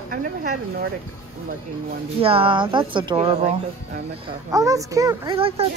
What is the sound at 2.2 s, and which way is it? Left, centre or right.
Speech, right.